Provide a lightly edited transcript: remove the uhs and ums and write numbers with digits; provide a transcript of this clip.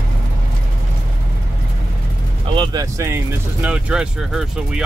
I love that saying, this is no dress rehearsal, we